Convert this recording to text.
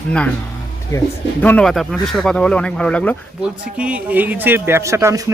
না না, ঠিক আছে, ধন্যবাদ। আপনাদের সাথে কথা বলে অনেক ভালো লাগলো। বলছি কি, এই যে ব্যবসাটা আমি শুনে।